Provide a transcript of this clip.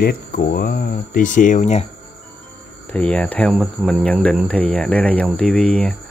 Của TCL nha. Thì theo mình nhận định thì đây là dòng TV.